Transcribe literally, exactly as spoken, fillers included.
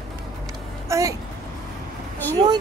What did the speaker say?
はい。思い。